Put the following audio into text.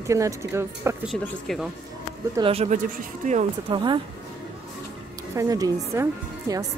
Sukieneczki to praktycznie do wszystkiego. Tylko tyle, że będzie prześwitujące trochę. Fajne dżinsy, jasne.